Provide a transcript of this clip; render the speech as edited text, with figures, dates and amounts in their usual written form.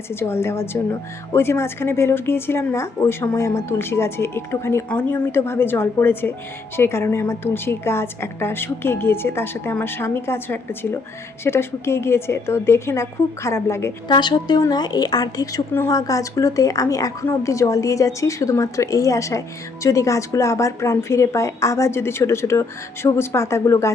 জল দেওয়ার জন্য। ওই যে মাঝখানে ভেলোর গিয়েছিলাম না, ওই সময় আমার তুলসী গাছে একটুখানি অনিয়মিতভাবে জল পড়েছে, সেই কারণে আমার তুলসী গাছ একটা শুকিয়ে গিয়েছে। তার সাথে আমার স্বামী গাছও একটা ছিল, সেটা শুকিয়ে গিয়েছে। তো দেখে না খুব খারাপ লাগে। তা সত্ত্বেও না এই অর্ধেক শুকনো হওয়া গাছগুলোতে আমি এখনও অবধি জল দিয়ে যাচ্ছি, শুধুমাত্র এই আশায় যদি গাছগুলো আবার প্রাণ ফিরে পায়, আবার যদি ছোট ছোট সবুজ পাতাগুলো গাছ।